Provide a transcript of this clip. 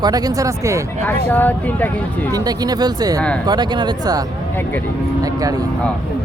কয়টা কিনছেন আজকে? আচ্ছা, তিনটা কিনছি। তিনটা কিনে ফেলছে? হ্যাঁ। কয়টা কেনার ইচ্ছা? এক গাড়ি। এক গাড়ি। হ্যাঁ।